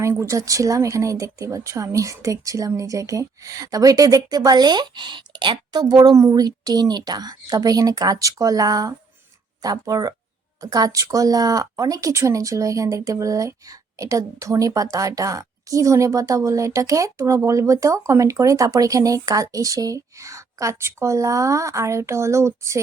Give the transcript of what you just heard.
আমি গুছাচ্ছিলাম, এখানে দেখতে পাচ্ছ আমি দেখছিলাম নিজেকে। তারপর এটা দেখতে পারলে এত বড় মুড়ির টিন এটা। তারপর এখানে কাঁচকলা, তারপর কাঁচকলা অনেক কিছু এনেছিল এখানে দেখতে পেলে। এটা ধনে পাতা, এটা কি ধনে পাতা বলে এটাকে তোমরা বলবে তো কমেন্ট করে। তারপর এখানে এসে কাঁচকলা, আর এটা হলো উচ্ছে।